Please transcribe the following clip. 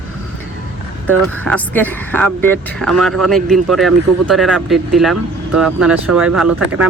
তো আজকের আপডেট আমার অনেক দিন পরে আমি কবুতরের আপডেট দিলাম। তো আপনারা সবাই ভালো থাকেন।